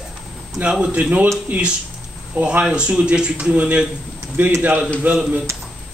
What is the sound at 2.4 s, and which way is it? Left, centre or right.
A man's voice, right.